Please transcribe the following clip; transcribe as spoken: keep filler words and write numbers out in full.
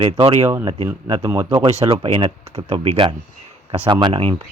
Teritoryo na, tin- na tumutukoy sa lupain at katubigan, kasama ng.